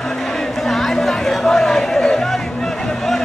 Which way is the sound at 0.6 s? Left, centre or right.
Centre.